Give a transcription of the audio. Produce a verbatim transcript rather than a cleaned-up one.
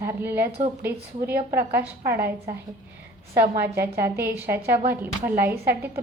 अंधारलेल्या झोपडीत सूर्यप्रकाश पाडायचा आहे. समाजाच्या, देशाच्या भल भलाईसाठी.